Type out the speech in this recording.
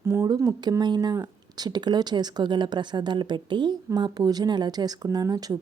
మూడు ముఖ్యమైన చిటికలో చేసుకోగల ప్రసాదాలు పెట్టి మా పూజను ఎలా చేసుకున్నానో.